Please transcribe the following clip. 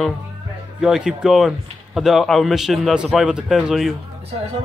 You gotta keep going. Our mission, survival depends on you.